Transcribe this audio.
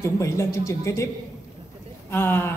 Chuẩn bị lên chương trình kế tiếp.